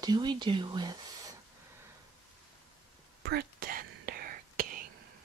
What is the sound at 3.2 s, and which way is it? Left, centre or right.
Whispering, right.